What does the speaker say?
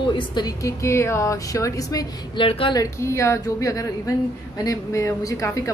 इस तरीके के शर्ट, इसमें लड़का लड़की या जो भी, अगर इवन मुझे काफ़ी।